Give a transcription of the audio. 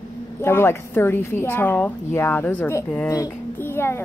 That were like 30 feet tall? Yeah, those are big. These are